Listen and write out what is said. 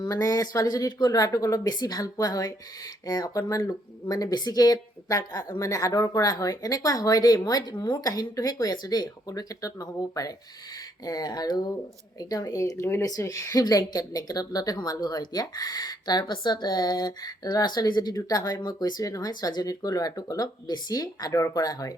মানে ছোৱালীজনীতকৈ ল'ৰাটোক অলপ বেছি ভাল পোৱা হয়, অকণমান মানে বেছিকৈ তাক মানে আদৰ কৰা হয়, এনেকুৱা হয় দেই। মই মোৰ কাহিনীটোহে কৈ আছোঁ দেই, সকলো ক্ষেত্ৰত নহ'বও পাৰে। আৰু একদম এই লৈ লৈছোঁ ব্লেংকেট, ব্লেংকেটৰ তলতে সোমালোঁ হয় এতিয়া। তাৰপাছত ল'ৰা ছোৱালী যদি দুটা হয়, মই কৈছোঁৱে নহয়, ছোৱালীজনীতকৈ ল'ৰাটোক অলপ বেছি আদৰ কৰা হয়।